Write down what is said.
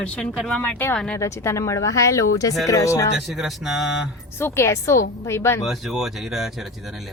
દર્શન કરવા માટે અને રચિતાને મળવા. હેલો, જય શ્રી કૃષ્ણ. જય શ્રી કૃષ્ણ. શું કહેશો ભાઈબંધ? બસ જુઓ, જઈ રહ્યા છે રચિતાને.